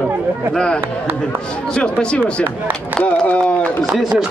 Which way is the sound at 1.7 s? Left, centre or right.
Centre.